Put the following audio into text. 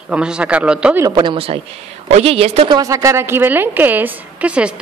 Vamos a sacarlo todo y lo ponemos ahí. Oye, ¿y esto que va a sacar aquí Belén qué es? ¿Qué es esto?